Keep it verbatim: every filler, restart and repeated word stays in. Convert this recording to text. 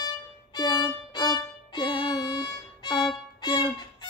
Down, up, down, up, down.